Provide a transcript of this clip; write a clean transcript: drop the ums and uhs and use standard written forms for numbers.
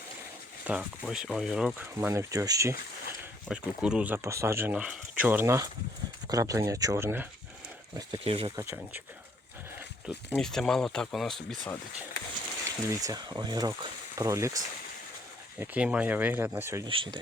Так, ось огірок у мене в тьощі. Ось кукуруза посаджена чорна, вкраплення чорне. Ось такий вже качанчик. Тут місця мало, так вона собі садить. Дивіться, огірок Пролікс, який має вигляд на сьогоднішній день.